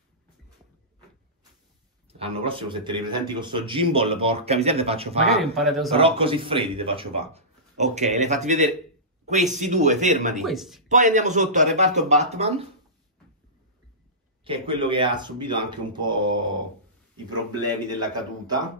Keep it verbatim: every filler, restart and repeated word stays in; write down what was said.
L'anno prossimo se te li presenti con sto gimbal, porca miseria, te faccio fare. Magari imparate a usare. Rocco Siffredi te faccio fare. Ok, le fatti vedere questi due, fermati. Questi. Poi andiamo sotto al reparto Batman, che è quello che ha subito anche un po' i problemi della caduta.